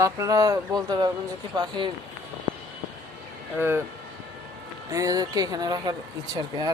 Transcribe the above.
আপনারা বলতে পারবেন যে কি পাখি এদেরকে এখানে রাখার ইচ্ছা আর কি। আর।